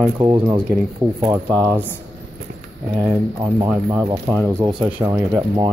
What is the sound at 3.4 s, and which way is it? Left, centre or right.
Speech, centre.